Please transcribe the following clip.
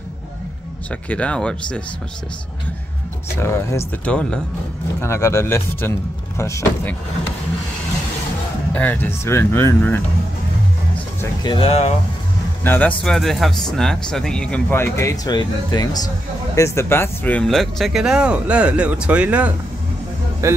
Check it out, watch this, watch this. So here's the door, look. Kind of got a lift and push, I think. There it is, we're in, we're in, we're in. So check it out. Now that's where they have snacks. I think you can buy Gatorade and things. Here's the bathroom, look, check it out. Look, little toilet.